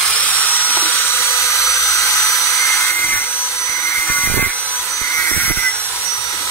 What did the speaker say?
(no speech)